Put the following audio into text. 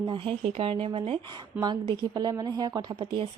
নাহে, সেইকাৰণে মানে মাক দেখি পেলাই মানে সেয়া কথা পাতি আছে।